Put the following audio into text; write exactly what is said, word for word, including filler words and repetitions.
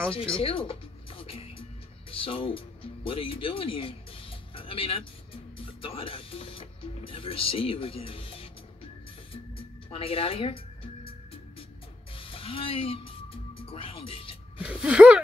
You too. Okay. So, what are you doing here? I, I mean, I, I thought I'd never see you again. Want to get out of here? I'm grounded.